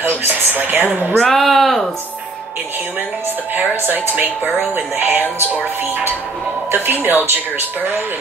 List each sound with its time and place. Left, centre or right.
0.0 s speech: right
0.8 s speech: right
1.2 s speech: centre
3.5 s a woman's voice: right